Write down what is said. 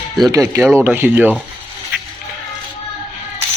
એક એક કેળું નાખી દો.